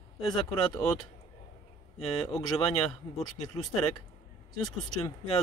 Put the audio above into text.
To jest akurat od ogrzewania bocznych lusterek, w związku z czym ja